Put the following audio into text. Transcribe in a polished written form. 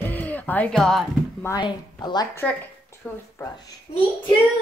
I got my electric toothbrush. Me too.